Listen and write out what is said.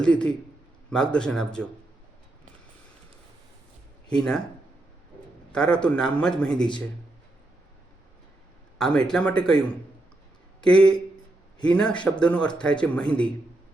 જલ્દીથી માર્ગદર્શન આપજો. હિના, તારા તો નામમાં જ મહેંદી છે. આમ એટલા માટે કહ્યું કે હિના શબ્દનો અર્થ થાય છે મહેંદી.